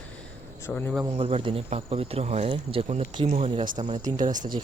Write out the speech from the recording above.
শনি বা মঙ্গলবার দিনে পাক পবিত্র হয়ে যে কোনো ত্রিমোহনী রাস্তা, মানে তিনটা রাস্তা।